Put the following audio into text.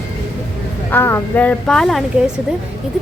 പാലാണ് കേസ് ഇത്.